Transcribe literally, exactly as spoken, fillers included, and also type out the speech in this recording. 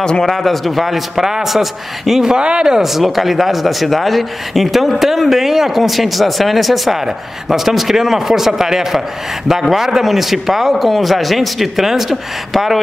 Nas Moradas do Vales Praças, em várias localidades da cidade. Então também a conscientização é necessária. Nós estamos criando uma força-tarefa da Guarda Municipal com os agentes de trânsito para